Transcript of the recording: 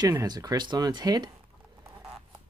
Has a crest on its head.